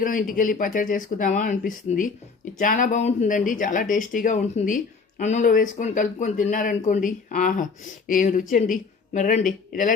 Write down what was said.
ఇంటికి వెళ్ళి పచ్చడి చేసుకుందామా అనిపిస్తుంది. ఇది చాలా బాగుంటుందండి, చాలా టేస్టీగా ఉంటుంది. అన్నంలో వేసుకొని కలుపుకొని తిన్నారనుకోండి, ఆహా ఏం రుచి అండి. మరి రండి, ఇది ఎలా.